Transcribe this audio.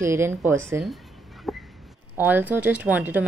Shade in person. Also, just wanted to